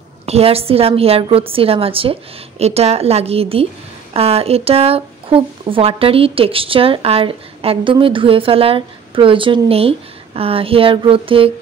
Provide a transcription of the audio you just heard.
Hair serum, hair growth serum আছে, এটা লাগিয়ে দিই। এটা খুব ওয়াটারি টেক্সচার আর একদমই ধুয়ে ফেলার প্রয়োজন নেই। হেয়ার গ্রোথে।